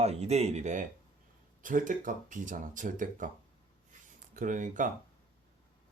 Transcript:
2대 1이래. 절대값 B잖아. 절대값. 그러니까.